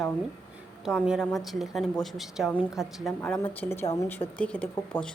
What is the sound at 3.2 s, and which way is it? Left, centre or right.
Speech, centre.